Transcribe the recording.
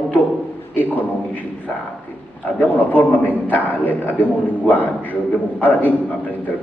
Molto economicizzati. Abbiamo una forma mentale, abbiamo un linguaggio, abbiamo un paradigma per interpretare.